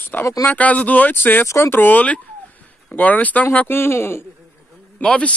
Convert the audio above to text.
Tava na casa dos 800 controle. Agora nós estamos já com 900.